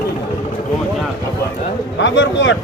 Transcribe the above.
Babarkot.